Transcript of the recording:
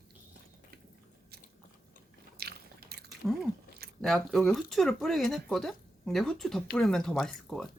내가 여기 후추를 뿌리긴 했거든? 근데 후추 더 뿌리면 더 맛있을 것 같아.